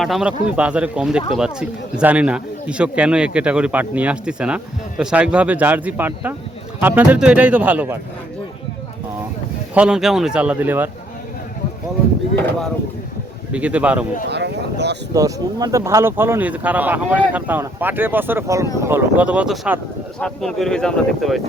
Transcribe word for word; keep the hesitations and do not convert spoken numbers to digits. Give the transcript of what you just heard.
পাট আমরা খুবই বাজারে কম দেখতে পাচ্ছি, জানি না কৃষক কেন এক ক্যাটাগরি পাট নিয়ে আসতেছে না। তো স্বাভাবিকভাবে যার যে পাটটা আপনাদের তো এটাই তো ভালো পাট। ও, ফলন কেমন হয়েছে আল্লাহ দিলে এবার? ফলন বিঘে বারো মণ। বিঘেতে বারো মণ, দশ মণ, মানে তো ভালো ফলন হয়েছে, খারাপ আহামরি খারাপ তাও না। পাটের বছরে ফলন ফলন গত বছর সাত সাত মণ করে হয়েছে আমরা দেখতে পাইছি।